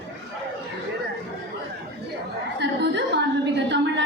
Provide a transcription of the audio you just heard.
தற்போது மாண்புமிகு தமிழ்நாடு.